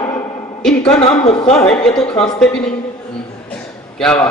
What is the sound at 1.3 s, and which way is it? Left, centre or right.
Speech, left.